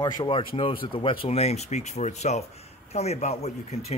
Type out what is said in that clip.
Martial arts knows that the Wetzel name speaks for itself. Tell me about what you continue.